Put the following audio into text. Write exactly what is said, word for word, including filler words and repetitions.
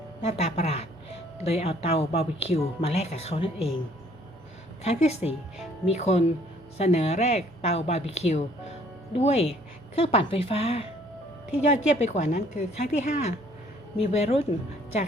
หน้าตาประหลาด เลยเอาเตาบาร์บีคิวมาแลกกับเขานั่นเอง ครั้งที่ สี่ มีคนเสนอแลกเตาบาร์บีคิว ด้วยเครื่องปั่นไฟฟ้า ที่ยอดเยี่ยมไปกว่านั้นคือครั้งที่ ห้า มีวัยรุ่นจาก